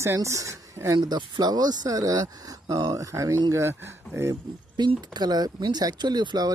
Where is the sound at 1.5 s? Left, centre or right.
Right.